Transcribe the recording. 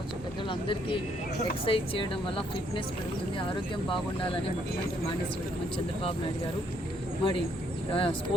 పెద్దలందరికీ ఎక్సర్సైజ్ చేయడం వల్ల ఫిట్నెస్ పెరుగుతుంది, ఆరోగ్యం బాగుండాలని ముఖ్యమంత్రి మాన్యశ్రీ చంద్రబాబు నాయుడు గారు మరి.